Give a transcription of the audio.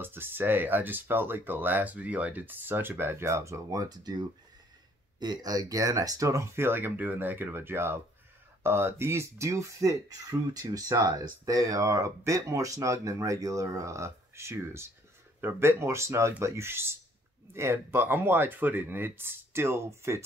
To say. I just felt like the last video I did such a bad job, so I wanted to do it again. I still don't feel like I'm doing that good of a job. These do fit true to size. They are a bit more snug than regular shoes. They're a bit more snug, but I'm wide-footed and it still fits.